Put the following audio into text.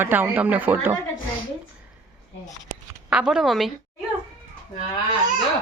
બતાવું તમને ફોટો. આ બોલો મમ્મી. હા, જો.